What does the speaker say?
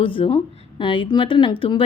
ಇದು ಮಾತ್ರ ನಂಗೆ ತುಂಬ.